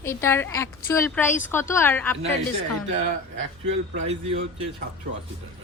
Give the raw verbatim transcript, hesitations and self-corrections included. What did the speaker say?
এটার actual price কত আর after না, এটা ডিসকাউন্ট? এটা অ্যাকচুয়াল প্রাইসই হচ্ছে সাতশো আশি টাকা।